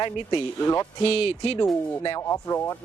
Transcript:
ได้มิติรถที่ดูแนวออฟโรด